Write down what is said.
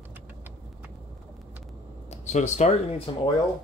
So to start, you need some oil.